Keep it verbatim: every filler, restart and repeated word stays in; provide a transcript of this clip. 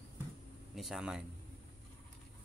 Ini sama ini.